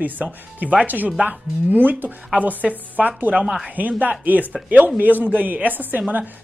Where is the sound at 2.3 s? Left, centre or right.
Right.